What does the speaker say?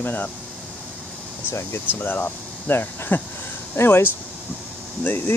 Up. Let's see if I can get some of that off. There. Anyways,